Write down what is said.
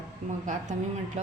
मग आता मी म्हटलं.